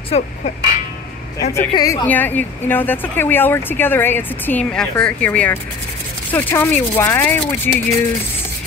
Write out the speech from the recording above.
So that's okay. Yeah, you know, that's okay. We all work together, right? It's a team effort. Here we are. So tell me, why would you use